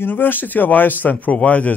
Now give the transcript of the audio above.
University of Iceland provided